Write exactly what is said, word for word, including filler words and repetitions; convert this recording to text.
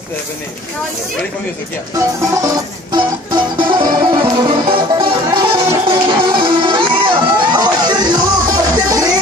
Seven, eight. Ready for music, yeah.